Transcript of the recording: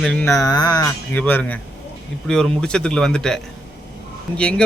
நின்னா இங்கே பாருங்க, இப்படி ஒரு முடிச்சத்துக்குள்ள வந்துட்டேன். இங்கே எங்கே?